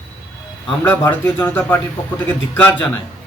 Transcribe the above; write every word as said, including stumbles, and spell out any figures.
আমরা ভারতীয় জনতা পার্টির পক্ষ থেকে ধিক্কার জানাই।